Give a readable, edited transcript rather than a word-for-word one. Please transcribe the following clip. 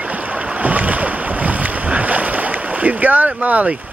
You got it, Molly.